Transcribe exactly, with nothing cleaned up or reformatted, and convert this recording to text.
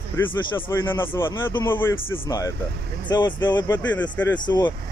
Прізвища свої не називаю. Ну, я думаю, ви їх всі знаєте. Це ось де Лебедин і, скоріше всього,